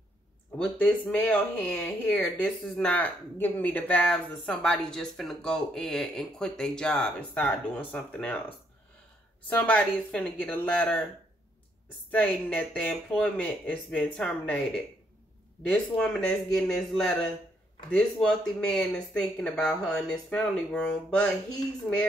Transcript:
With this male hand here, this is not giving me the vibes of somebody just finna go in and quit their job and start doing something else. Somebody is finna get a letter stating that their employment has been terminated. This woman that's getting this letter, this wealthy man is thinking about her in this family room, but he's married.